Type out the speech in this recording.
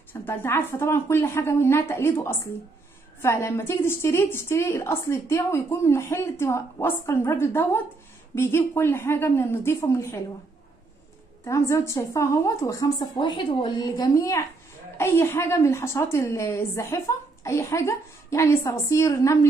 عشان انت عارفه طبعا كل حاجة منها تقليد واصلي، فلما تيجي تشتري الأصلي بتاعه يكون من محل تبقى واثقة من الراجل دوت بيجيب كل حاجة من النظيفة ومن الحلوة. تمام، زي ما انت شايفاها اهوت، هو 5 في 1، هو لجميع اي حاجة من الحشرات الزاحفه، اي حاجة يعني صراصير، نمل.